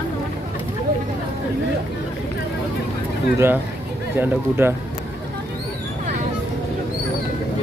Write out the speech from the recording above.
Kuda, ini ada kuda.